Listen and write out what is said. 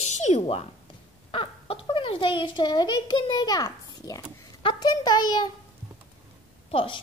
Siła. A odporność daje jeszcze regenerację. A ten daje pośpiech.